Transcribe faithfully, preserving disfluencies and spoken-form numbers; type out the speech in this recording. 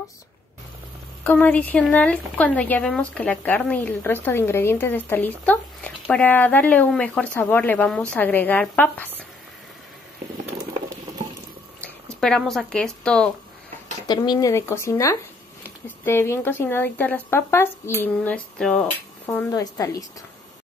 Como adicional, cuando ya vemos que la carne y el resto de ingredientes está listo, para darle un mejor sabor le vamos a agregar papas. Esperamos a que esto termine de cocinar, esté bien cocinaditas las papas y nuestro fondo está listo.